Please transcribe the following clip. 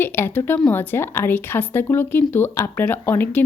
এতটা মজা। আর এই খাস্তাগুলো কিন্তু আপনারা অনেকদিন